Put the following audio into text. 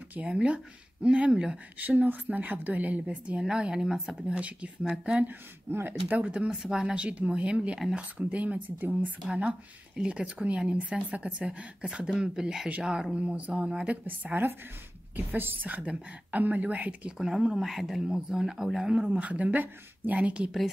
كيعملوه نعملوه. شنو خصنا نحافظوا على اللباس ديالنا، يعني ما نصبنوهاش كيف ما كان. الدور ديال المصبانه جد مهم، لأن خصكم دائما تديو المصبانه اللي كتكون يعني مسانسه، كتخدم بالحجار والموزون وهذاك باش تعرف كيفاش تخدم. اما الواحد كيكون عمره ما حدا الموزون أو لا عمره ما خدم به، يعني كيبريس.